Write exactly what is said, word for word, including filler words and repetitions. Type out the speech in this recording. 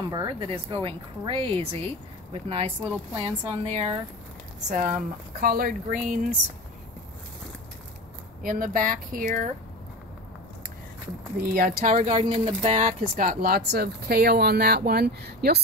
That is going crazy with nice little plants on there. Some collard greens in the back here. The uh, tower garden in the back has got lots of kale on that one. You'll